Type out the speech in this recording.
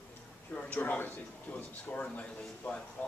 Jordan, you're obviously doing some scoring lately, but